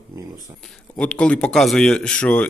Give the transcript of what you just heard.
мінуса. От коли показує, що